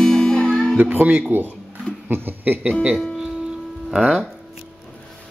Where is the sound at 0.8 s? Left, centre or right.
Right.